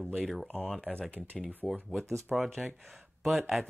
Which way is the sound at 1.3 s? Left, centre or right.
Centre.